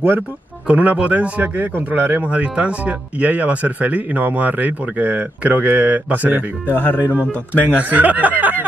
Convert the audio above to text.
cuerpo con una potencia que controlaremos a distancia y ella va a ser feliz y nos vamos a reír porque creo que va a ser épico. Te vas a reír un montón. Venga, sí.